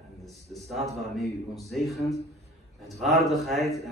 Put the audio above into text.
En de staat waarmee u ons zegent, met waardigheid.